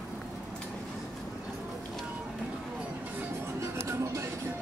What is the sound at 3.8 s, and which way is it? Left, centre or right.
Music, right.